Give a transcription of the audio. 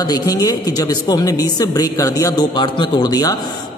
देखेंगे कि जब इसको हमने बीच से ब्रेक कर दिया, दो पार्ट्स में तोड़ दिया,